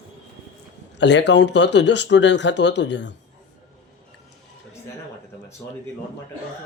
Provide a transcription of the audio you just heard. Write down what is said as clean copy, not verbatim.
એટલે એકાઉન્ટ તો હતું જ, સ્ટુડન્ટ ખાતું હતું જ. શેના માટે તમે સ્વનિધિ લોન માટે કહો છો?